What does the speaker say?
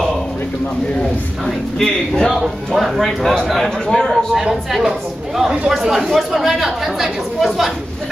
Breaking my mirrors. Don't break Master Andrew's mirrors. 7 seconds. Go. Force one. Force one right now. 10 seconds. Force one.